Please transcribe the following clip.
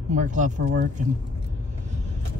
Work, love for work, and